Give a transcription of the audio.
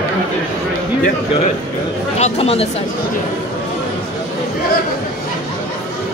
Yeah, go ahead. I'll come on this side.